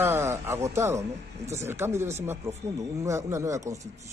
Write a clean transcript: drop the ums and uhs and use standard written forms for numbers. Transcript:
Agotado, ¿no? Entonces el cambio debe ser más profundo, una nueva constitución.